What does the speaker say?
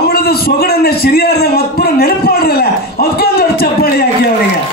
ಕಂಬಳದ ಸೊಗಡನ್ನ ಶಿರಿಯಾರದ ಮತ್ಪುರ ನೆನಪು ಮಾಡ್ರಲ್ಲ, ಅದಕ್ಕೊಂದು ದೊಡ್ಡ ಚಪ್ಪಾಳಿ ಹಾಕಿ ಅವನಿಗೆ.